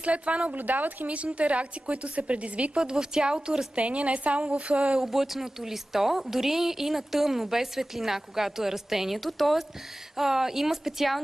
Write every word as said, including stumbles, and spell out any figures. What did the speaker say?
След това наблюдават химичните реакции, които се предизвикват в цялото растение, не само в облъченото листо, дори и на тъмно, без светлина, когато е растението. Тоест, а, има специални